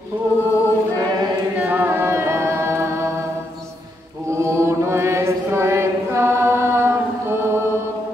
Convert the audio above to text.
Tú reinarás, tú nuestro encanto.